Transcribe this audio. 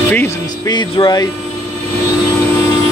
Feeds and speeds right.